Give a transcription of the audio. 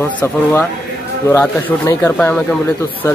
बहुत सफ़र हुआ, जो रात का शूट नहीं कर पाया मैं, क्यों बोले तो सर।